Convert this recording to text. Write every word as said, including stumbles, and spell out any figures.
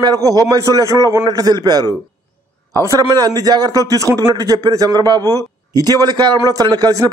మేరకు హోమ్ ఐసోలేషన్లో ఉన్నట్లు తెలిపారు. అవసరమైన అన్ని జాగ్రత్తలు తీసుకుంటున్నట్లు చెప్పిన చంద్రబాబు ఇటీవలి కాలంలో తనను కలిసిన